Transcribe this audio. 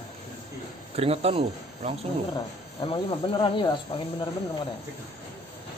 Keringetan lu, langsung lu. Beneran. Emang iya mah beneran iya, asup angin bener-bener makanya.